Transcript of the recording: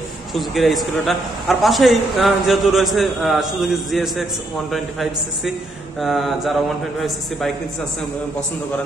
সুজুকির এই স্কুটারটা। আর পাশেই যেহেতু রয়েছে সুজুকি GSX 125 cc, যারা 125 সিসি বাইক নিতে চাচ্ছেন, পছন্দ করেন।